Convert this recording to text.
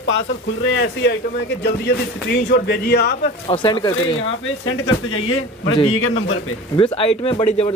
Parcel खुल रहे हैं, ऐसी आइटम है कि जल्दी जल्दी स्क्रीनशॉट भेजिए आप और सेंड करते रहिए, यहाँ पे सेंड करते जाइए हमारे दिए गए नंबर पे। इस आइटम में बड़ी जबरदस्त।